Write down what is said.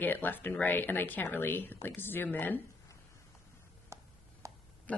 It left and right, and I can't really like zoom in.